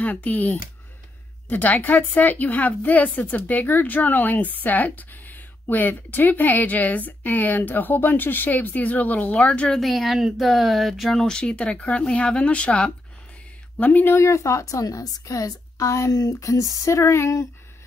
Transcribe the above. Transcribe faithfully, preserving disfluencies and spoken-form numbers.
At the, the die cut set, you have this. It's a bigger journaling set with two pages and a whole bunch of shapes. These are a little larger than the journal sheet that I currently have in the shop. Let me know your thoughts on this, because I'm considering